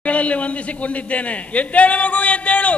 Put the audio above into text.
ಗಳಲ್ಲಿ ವಂದಿಸಿಕೊಂಡಿದ್ದೇನೆ. ಎದ್ದೇಳು ಮಗು, ಎದ್ದೇಳು.